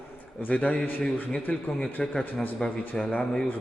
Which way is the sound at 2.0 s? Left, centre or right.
Left.